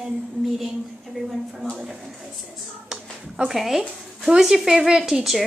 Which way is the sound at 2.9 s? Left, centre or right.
Centre.